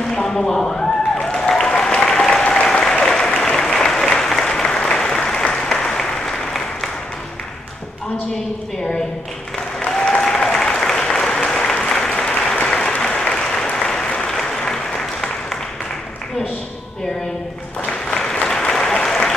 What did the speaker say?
Bambawale. Ajay Berry. Kush Berry.